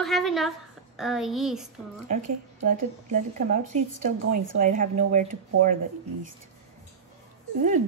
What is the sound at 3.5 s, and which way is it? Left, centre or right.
Speech, right.